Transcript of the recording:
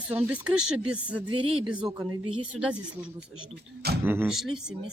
Он без крыши, без дверей, без окон. И беги сюда, здесь службу ждут. Мгм. Пришли все вместе.